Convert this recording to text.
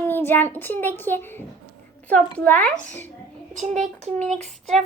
Oynayacağım. İçindeki toplar, içindeki minik.